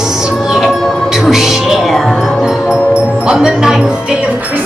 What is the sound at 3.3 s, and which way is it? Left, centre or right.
Music, centre.